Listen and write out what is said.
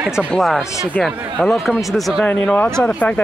It's a blast. Again, I love coming to this event. You know, outside the fact that